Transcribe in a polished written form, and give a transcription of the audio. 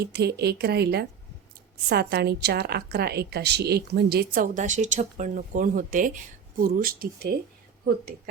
इथे एक राहिला, 7 आणि 4 11, एकाशी 1, म्हणजे 1456 कोण होते? पुरुष तिथे होते.